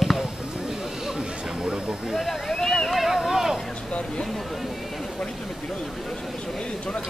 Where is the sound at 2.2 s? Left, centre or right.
Centre.